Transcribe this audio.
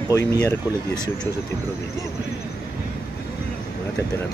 Hoy miércoles 18 de septiembre de 2019. Una temperatura.